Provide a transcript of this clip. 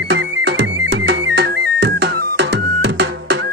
(no speech)